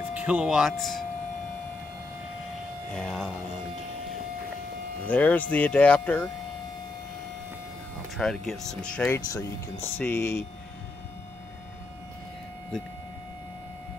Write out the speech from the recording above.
Kilowatts. And there's the adapter. I'll try to get some shade so you can see the